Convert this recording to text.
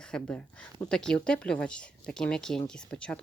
ХБ. Ну, такий утеплювач, такий м'якенький спочатку.